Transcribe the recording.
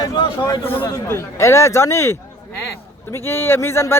এরে জনি, তুমি কি মিজান বাড়ি?